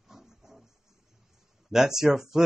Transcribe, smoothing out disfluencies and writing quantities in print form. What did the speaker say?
That's your flute.